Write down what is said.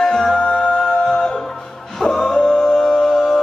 Oh.